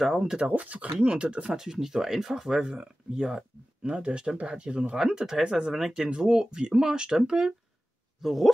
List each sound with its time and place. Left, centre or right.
0.0 s speech: centre
0.4 s speech: right
0.9 s speech: centre
5.8 s speech: centre
6.0 s speech: centre
8.2 s speech: centre